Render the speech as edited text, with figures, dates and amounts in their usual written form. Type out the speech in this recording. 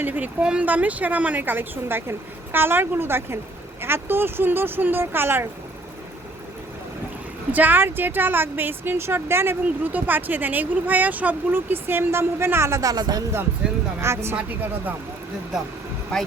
Delivery. কম দামে সেরা মানের কালেকশন দেখেন, কালারগুলো দেখেন, এত সুন্দর সুন্দর কালার। যার যেটা লাগবে স্ক্রিনশট দেন এবং দ্রুত পাঠিয়ে দেন। এগুলো ভাইয়া সবগুলো কি সেম দাম হবে না আলাদা আলাদা? সেম দাম, সেম দাম, একদম। মাটি কাটা দাম, অর্ধেক দাম।